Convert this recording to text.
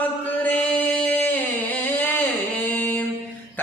பார்க்கிறேன்.